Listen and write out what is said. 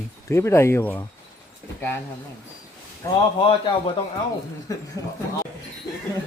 ถือไปได้อยู่บ่ การทำไง พอ พอ เจ้าบ่ต้องเอา